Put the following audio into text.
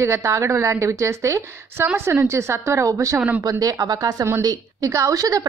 తాగడం లాంటివి చేస్తే సమస్య నుంచి సత్వర ఉపశమనం పొందే అవకాశం ఉంది. ఇక ఔషధ